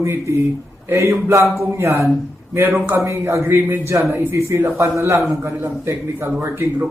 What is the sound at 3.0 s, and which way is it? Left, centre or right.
Speech, right.